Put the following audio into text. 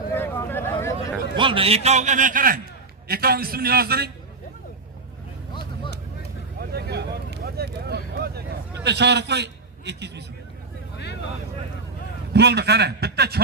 Bo'ldi, ikkoviga men qarang. Ikkoving ismini yozdiring. Bitta chori qo'y, 200 ming so'm. Bo'ldi, qarang. Bitta.